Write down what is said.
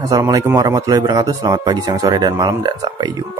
Assalamualaikum warahmatullahi wabarakatuh. Selamat pagi, siang, sore, dan malam, dan sampai jumpa.